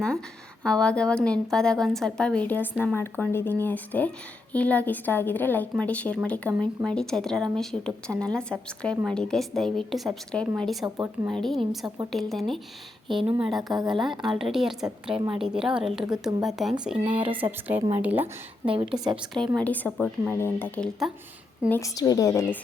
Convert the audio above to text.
ಅವಾಗವಾಗ ನೆನಪಾದಾಗ ಒಂದು ಸ್ವಲ್ಪ ವೀಡಿಯೋಸ್ನ ಮಾಡ್ಕೊಂಡಿದ್ದೀನಿ ಅಷ್ಟೇ. ಈ ವ್ಲಾಗ್ ಇಷ್ಟ ಆಗಿದರೆ ಲೈಕ್ ಮಾಡಿ, ಶೇರ್ ಮಾಡಿ, ಕಮೆಂಟ್ ಮಾಡಿ. ಚೈತ್ರ ರಮೇಶ್ ಯೂಟ್ಯೂಬ್ ಚಾನಲ್ನ ಸಬ್ಸ್ಕ್ರೈಬ್ ಮಾಡಿ ಗೈಸ್. ದಯವಿಟ್ಟು ಸಬ್ಸ್ಕ್ರೈಬ್ ಮಾಡಿ, ಸಪೋರ್ಟ್ ಮಾಡಿ. ನಿಮ್ಮ ಸಪೋರ್ಟ್ ಇಲ್ಲದೇ ಏನೂ ಮಾಡೋಕ್ಕಾಗಲ್ಲ. ಆಲ್ರೆಡಿ ಯಾರು ಸಬ್ಸ್ಕ್ರೈಬ್ ಮಾಡಿದ್ದೀರಾ ಅವರೆಲ್ರಿಗೂ ತುಂಬ thanks. ಇನ್ನೂ ಯಾರು ಸಬ್ಸ್ಕ್ರೈಬ್ ಮಾಡಿಲ್ಲ, ದಯವಿಟ್ಟು ಸಬ್ಸ್ಕ್ರೈಬ್ ಮಾಡಿ, ಸಪೋರ್ಟ್ ಮಾಡಿ ಅಂತ ಕೇಳ್ತಾ ನೆಕ್ಸ್ಟ್ ವೀಡಿಯೋದಲ್ಲಿ.